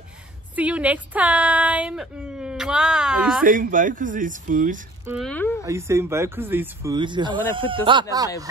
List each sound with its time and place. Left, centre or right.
0.6 s speech: centre
3.4 s speech: right
5.0 s speech: centre
5.7 s speech: centre